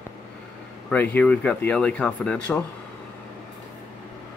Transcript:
Right here we've got the LA Confidential.